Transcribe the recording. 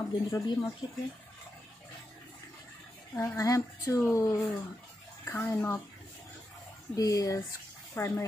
Dendrobium orchid ya. I have two kind of this primary.